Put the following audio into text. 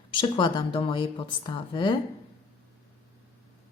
Przykładam do mojej podstawy.